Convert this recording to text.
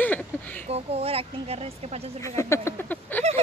Coco over acting कर रहे हैं, इसके 50 रुपए काटने पड़ेंगे।